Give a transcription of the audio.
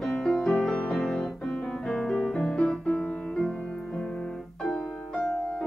(no speech)